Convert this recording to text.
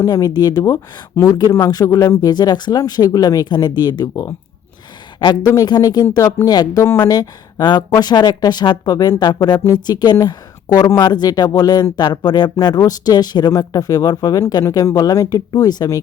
আমি দিয়ে দেবো। মুরগির মাংসগুলো আমি ভেজে রাখছিলাম, সেগুলো আমি এখানে দিয়ে দেব। একদম এখানে কিন্তু আপনি একদম মানে কষার একটা স্বাদ পাবেন। তারপরে আপনি চিকেন কোরমার যেটা বলেন, তারপরে আপনার রোস্টের সেরকম একটা ফ্লেভার পাবেন। কেন কি আমি বললাম একটু টুইস আমি।